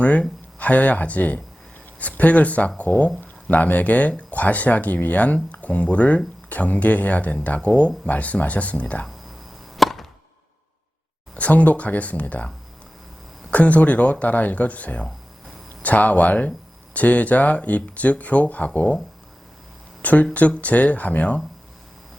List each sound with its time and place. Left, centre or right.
0.0 s speech: left
9.7 s chop: centre
11.3 s speech: left
20.0 s speech: left